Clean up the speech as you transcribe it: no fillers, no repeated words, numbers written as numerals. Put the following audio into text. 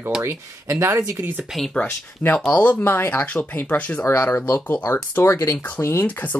And that is you could use a paintbrush. Now, all of my actual paintbrushes are at our local art store getting cleaned because